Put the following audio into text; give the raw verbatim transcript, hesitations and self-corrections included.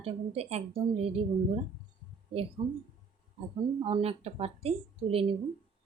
এটা কিন্তু একদম রেডি বন্ধুরা। এখন এখন অন্য একটা পাত্রে তুলে নেব।